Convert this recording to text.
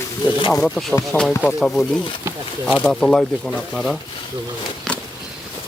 দেখুন, আমরা তো সবসময় কথা বলি। আদা তোলাই দেখুন আপনারা।